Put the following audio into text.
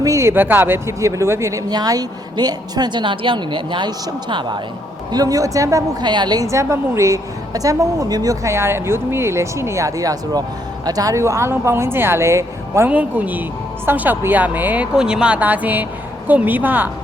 မီးတွေဘက်ကပဲဖြစ်ဖြစ်ဘယ်လိုပဲဖြစ်ဖြစ်အများကြီးလင်း transgender တယောက်အနေနဲ့အများကြီးရှုံ့ချပါတယ်ဒီလိုမျိုးအကြမ်းဖက်မှုခံရလိင်အကြမ်းဖက်မှုတွေအကြမ်းဖက်မှုမျိုးမျိုးခံရတဲ့အမျိုးသမီးတွေလည်းရှိနေရသေးတာဆိုတော့ဒါတွေကိုအားလုံးပတ်ဝန်းကျင်ကလည်းဝိုင်းဝန်းကူညီစောင့်ရှောက်ပေးရမယ်ကိုညီမသားချင်းကိုမိဘ။